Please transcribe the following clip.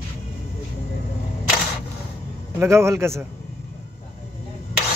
लगाओ हल्का सा।